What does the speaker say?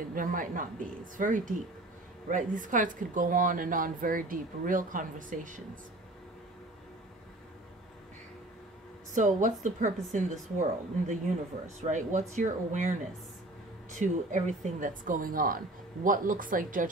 There might not be. It's very deep, right? These cards could go on and on, very deep, real conversations. So what's the purpose in this world, in the universe, right? What's your awareness to everything that's going on? What looks like judgment?